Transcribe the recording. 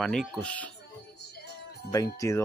Abanicos, 22.